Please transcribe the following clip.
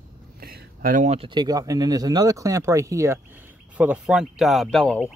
I don't want to take off. And then there's another clamp right here for the front bellow.